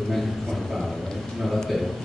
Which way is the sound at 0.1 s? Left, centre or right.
Centre.